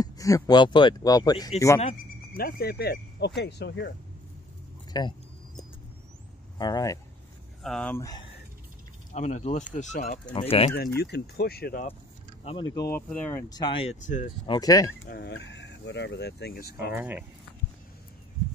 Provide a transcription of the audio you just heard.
Well put. Well put. It's not that bad. Okay, so here. Okay. All right. I'm going to lift this up, and maybe then you can push it up. I'm going to go up there and tie it to whatever that thing is called. All right.